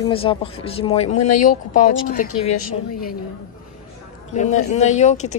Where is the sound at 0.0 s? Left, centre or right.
Centre.